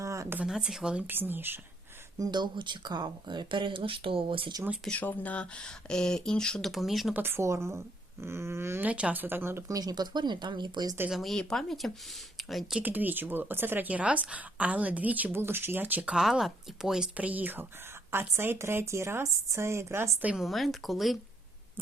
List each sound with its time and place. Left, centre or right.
0.0 s a sound: right
0.4 s speech: centre
1.0 s speech: right
2.1 s speech: right
4.9 s speech: centre
6.7 s speech: centre
7.1 s a woman's voice: right
8.8 s speech: centre
9.6 s speech: right
11.1 s speech: centre
12.8 s speech: right; by 17.1 s centre
17.2 s a woman's voice: centre
20.4 s speech: centre